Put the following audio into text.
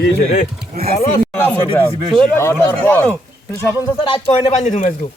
স্বপন চাচা রাত কয়নে পানি ধুমাইছ গো।